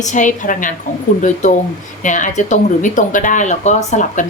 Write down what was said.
ใช่พลังงานของคุณโดยตรงนะอาจจะตรงหรือไม่ตรงก็ได้แล้วก็สลับกัน